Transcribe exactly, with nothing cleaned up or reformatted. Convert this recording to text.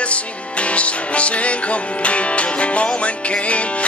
Missing piece that was incomplete till the moment came.